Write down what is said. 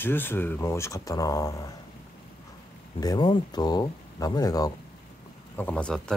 ジュースも美味しかったな。レモンとラムネがなんか混ざった。